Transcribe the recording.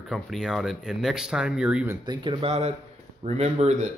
Company out. And next time you're even thinking about it, remember that